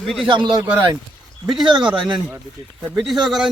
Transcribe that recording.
British আমলর গড়াইন, ব্রিটিশের গড়াইন না নি? ব্রিটিশের গড়াইন।